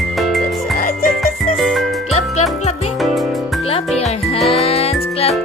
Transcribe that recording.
Clap, clap, clap, eh. Clap your hands. Clap.